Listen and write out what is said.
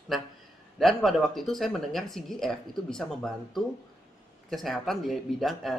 Nah, dan pada waktu itu saya mendengar CGF itu bisa membantu kesehatan di bidang